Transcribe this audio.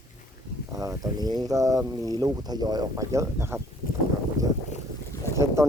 ตอนนี้ก็มีลูกทยอยออกมาเยอะนะครับทยอยออกมาเยอะ อย่างเช่นต้น